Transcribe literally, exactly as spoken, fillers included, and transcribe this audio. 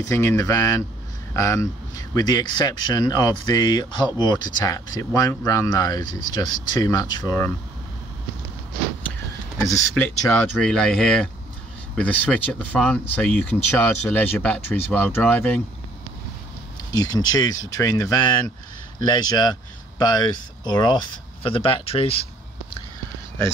In the van, um, with the exception of the hot water taps. It won't run those, it's just too much for them. There's a split charge relay here with a switch at the front so you can charge the leisure batteries while driving. You can choose between the van, leisure, both or off for the batteries. There's